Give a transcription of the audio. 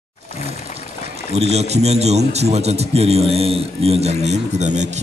우리 저 김현중 지구발전특별위원회 위원장님, 그다음에.